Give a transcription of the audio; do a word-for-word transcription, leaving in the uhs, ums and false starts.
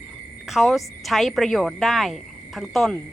เขาใช้ประโยชน์ได้ทั้งต้น